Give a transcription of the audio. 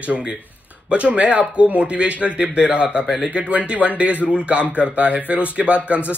होंगे। बच्चों, मैं आपको मोटिवेशनल टिप दे रहा था पहले कि 21 डेज रूल काम करता है, फिर उसके बाद।